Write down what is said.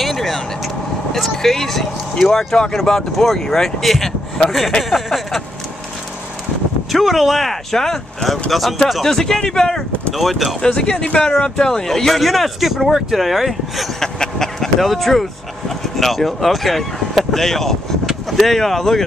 Hand around it. That's crazy. You are talking about the porgy, right? Yeah. Okay. Two of the lash, huh? That's what Does it get any better? No, it don't. Does it get any better? I'm telling you. No You're not skipping work today, are you? Tell the truth. No. Okay. Day off. Day off. Look at